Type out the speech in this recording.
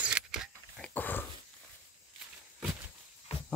아이고.